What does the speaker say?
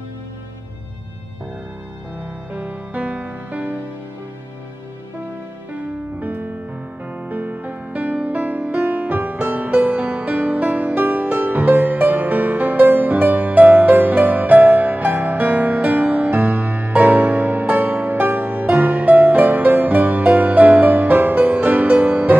(no speech)